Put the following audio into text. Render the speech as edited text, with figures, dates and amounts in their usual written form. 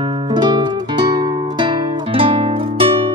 (no speech)